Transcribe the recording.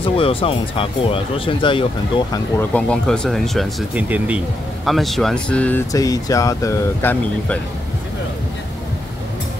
是我有上网查过了，说现在有很多韩国的观光客是很喜欢吃天天利，他们喜欢吃这一家的干米粉。